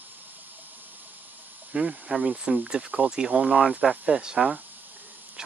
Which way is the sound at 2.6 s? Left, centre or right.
Right.